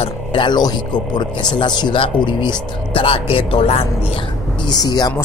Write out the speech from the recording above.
Era lógico porque es la ciudad uribista, Traquetolandia. Y sigamos.